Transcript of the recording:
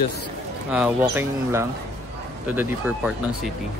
Just walking lang to the deeper part ng city.